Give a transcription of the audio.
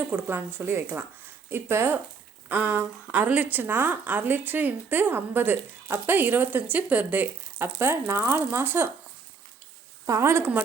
கொடுக்கலான்னு சொல்லி வைக்கலாம். இப்போ அரை லிட்டருனா அரை லிட்ரு இன்ட்டு 50, அப்போ 25 பெர் டே. அப்போ 4 மாதம் பாலுக்கு.